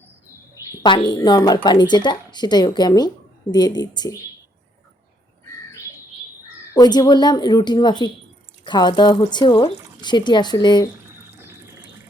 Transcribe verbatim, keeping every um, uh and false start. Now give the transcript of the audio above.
পানি, নর্মাল পানি যেটা, সেটাই ওকে আমি দিয়ে দিচ্ছি। ওই যে বললাম রুটিন মাফিক খাওয়া দাওয়া হচ্ছে ওর, সেটি আসলে।